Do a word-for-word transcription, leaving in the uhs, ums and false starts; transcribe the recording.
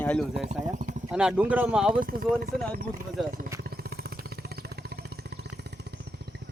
હાલ્યું જાય છે અહીંયા. અને આ ડુંગરામાં આ વસ્તુ જોવાની છે ને અદ્ભુત મજા છે.